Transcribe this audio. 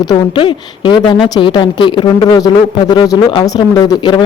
ఉంటే ఏదైనా చేయటానికి 2 రోజులు 10 రోజులు అవసరం లేదు.